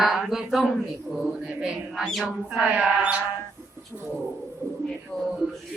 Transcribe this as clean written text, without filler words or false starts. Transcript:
한국 독립군의 백만 용사야. 조국의.